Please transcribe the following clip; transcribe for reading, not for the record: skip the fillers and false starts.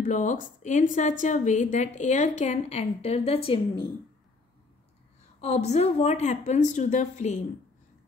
Blocks in such a way that air can enter the chimney. Observe what happens to the flame.